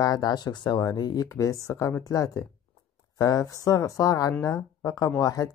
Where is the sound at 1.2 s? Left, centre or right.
Left.